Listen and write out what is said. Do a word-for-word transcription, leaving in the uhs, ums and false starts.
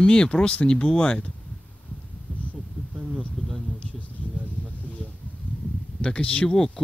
Просто не бывает. Ну шо, хуй поймешь, куда они вообще стреляли, нахуя. Так из чего?